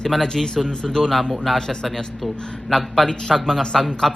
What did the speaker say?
Si Mana Jason, sundo namo na siya sa Nesto. Nagpalit siya mga sangkap.